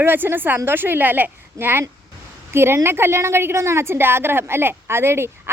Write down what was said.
അച്ഛന് സന്തോഷമില്ല അല്ലേ? ഞാൻ കിരണിനെ കല്യാണം കഴിക്കണമെന്നാണ് അച്ഛന്റെ ആഗ്രഹം അല്ലേ? അതേടി.